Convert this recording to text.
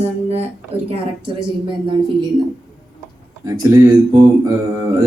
സാറിന്റെ ഒരു ക്യാരക്ടർ ചെയ്യുമ്പോൾ എന്താണ് ഫീൽ ചെയ്യുന്നത്? ആക്ച്വലി ഇപ്പോൾ.